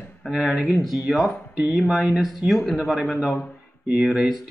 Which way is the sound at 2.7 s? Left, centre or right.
Centre.